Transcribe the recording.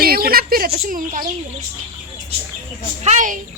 ते उन्हात फिरत असेल म्हणून काढून गेलो. हाय.